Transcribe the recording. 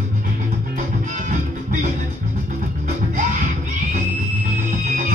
Feeling.